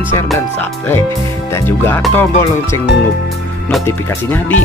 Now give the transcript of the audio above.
share, dan subscribe, dan juga tombol lonceng notifikasinya di